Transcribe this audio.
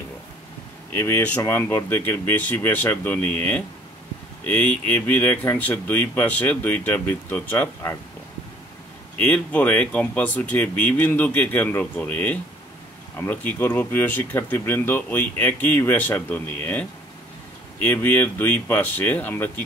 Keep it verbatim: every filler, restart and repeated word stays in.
AB এর সমান অর্ধেকের বেশি ব্যাসার্ধ নিয়ে এই এবি রেখাংশের দুই পাশে দুইটা বৃত্তচাপ আঁকব। এরপরে কম্পাস উঠিয়ে বি বিন্দুকে কেন্দ্র করে আমরা কি করব প্রিয় শিক্ষার্থীবৃন্দ, ওই একই ব্যাসার্ধ নিয়ে এবি এর দুই পাশে আমরা কি